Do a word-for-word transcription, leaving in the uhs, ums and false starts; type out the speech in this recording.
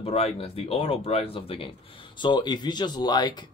Brightness, the overall brightness of the game. So if you just like